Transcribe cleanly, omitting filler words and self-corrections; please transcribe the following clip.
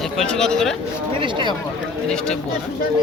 কলসি কত করে? 30 টাকা পোয়া। 30 টাকা পোয়া।